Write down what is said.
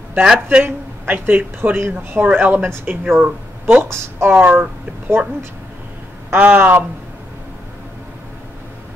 Bad thing. I think putting horror elements in your books are important.